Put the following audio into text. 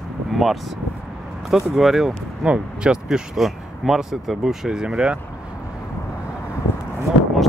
Марс. Кто-то говорил, ну, часто пишут, что Марс — это бывшая Земля. Ну, может,